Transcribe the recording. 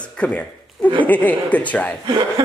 Come here. Good try.